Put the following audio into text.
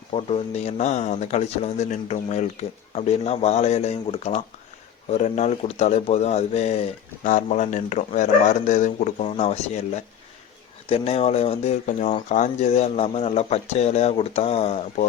போட்டு வந்தீங்கன்னா அந்த கழிச்சல் வந்து நின்றும் முயலுக்கு. அப்படி இல்லைனா வாழை இலையும் கொடுக்கலாம். ஒரு 2 நாள் கொடுத்தாலே போதும், அதுவே நார்மலாக நின்றும். வேறு மருந்து எதுவும் கொடுக்கணுன்னு அவசியம் இல்லை. தென்னை ஓலை வந்து கொஞ்சம் காஞ்சதே இல்லாமல் நல்லா பச்சை இலையாக கொடுத்தா போதும்.